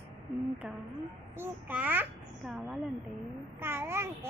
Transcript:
ఇంకా. ఇంకా. కావాలంటే. కావాలంటే.